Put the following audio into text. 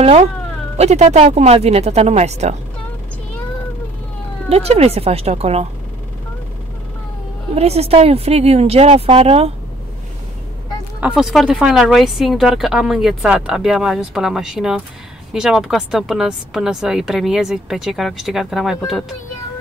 Acolo? Uite, tata acum vine, tata nu mai stă. Dar ce vrei să faci tu acolo? Vrei să stai în frig, e un ger afară? A fost foarte fain la racing, doar că am înghețat. Abia am ajuns pe la mașină. Nici am apucat să stăm până să îi premieze pe cei care au câștigat, că n-am mai putut.